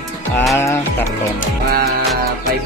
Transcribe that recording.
Ah, karton. Mga 5.